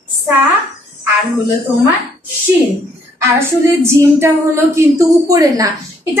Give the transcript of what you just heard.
সা আর হলো তোমার শিন। আর আসলে জিমটা হলো কিন্তু উপরে না, এটা।